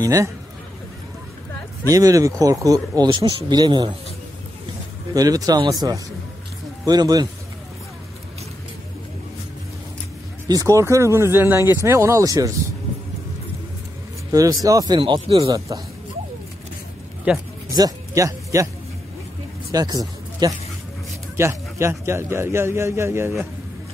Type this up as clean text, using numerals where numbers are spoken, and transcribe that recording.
Yine. Niye böyle bir korku oluşmuş bilemiyorum. Böyle bir travması var. Buyurun buyurun. Biz korkuyoruz bunun üzerinden geçmeye, ona alışıyoruz. Böyle bir aferin, atlıyoruz hatta. Gel güzel, gel gel. Gel kızım gel. Gel gel gel gel gel gel gel gel gel.